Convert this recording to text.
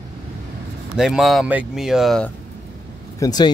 They mom make me continue.